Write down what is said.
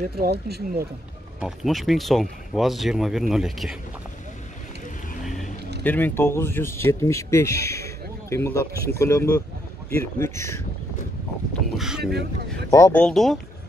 Ретро 60 000 деп атам. 60 000 сом. ВАЗ 2102. 1975, кыймылдаткычтын көлөмү 1.3, 60 000. Баа болдубу?